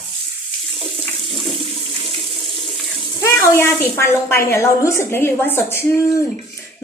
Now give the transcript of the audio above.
แค่เอายาสีฟันลงไปเนี่ยเรารู้สึกได้เลยว่าสดชื่น